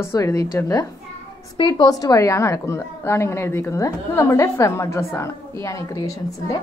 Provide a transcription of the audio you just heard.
എഴുതിയിട്ടുണ്ട്. Speed post വഴിയാണ് അയക്കുന്നത്, അതാണ് ഇങ്ങനെ എഴുതിയിരിക്കുന്നത്. ഇത് നമ്മളുടെ ഫ്രം അഡ്രസ്സാണ്, ഈ ആനി ക്രിയേഷൻസിന്റെ.